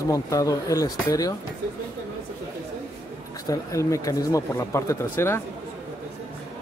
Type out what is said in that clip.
Montado el estéreo. Aquí está el mecanismo por la parte trasera.